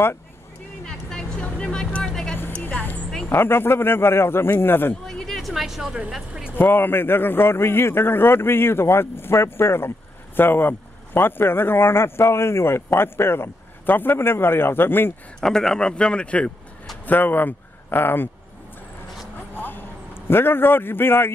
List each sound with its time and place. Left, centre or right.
1.4 s vehicle: centre
2.3 s vehicle: left
2.7 s music: left
3.3 s a man's voice: left
5.0 s a sound: centre
6.1 s speech: centre
6.5 s a man's voice: left
15.4 s speech: centre
17.0 s speech: left
19.6 s a sound: left